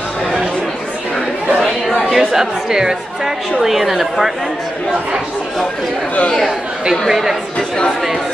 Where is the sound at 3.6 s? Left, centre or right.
Centre.